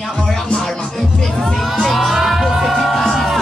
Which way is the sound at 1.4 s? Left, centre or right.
Centre.